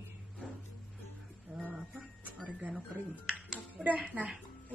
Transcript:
Apa? Oregano kering. Udah, nah.